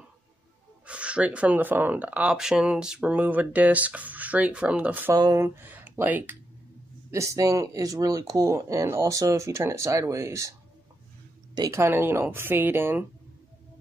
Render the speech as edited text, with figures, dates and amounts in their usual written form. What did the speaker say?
Straight from the phone. The options, remove a disc straight from the phone. Like, this thing is really cool. And also, if you turn it sideways, they kind of, you know, fade in.